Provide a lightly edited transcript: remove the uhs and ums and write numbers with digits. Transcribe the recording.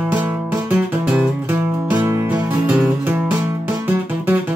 (no speech)